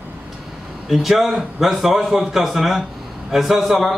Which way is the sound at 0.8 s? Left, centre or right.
Centre.